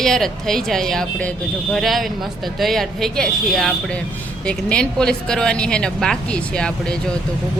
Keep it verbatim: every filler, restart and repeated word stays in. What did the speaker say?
તૈયાર જ થઈ જાય આપણે. તો જો ઘરે આવીને મસ્ત તૈયાર થઈ ગયા છીએ આપણે. એક નેલ પોલિશ કરવાની છે ને બાકી છે આપણે. જો તો.